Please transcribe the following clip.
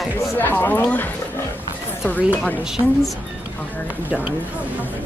All three auditions are done.